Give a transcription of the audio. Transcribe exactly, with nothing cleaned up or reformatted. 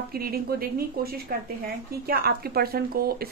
आपकी रीडिंग को देखने की कोशिश करते हैं कि क्या आपके पर्सन को इस।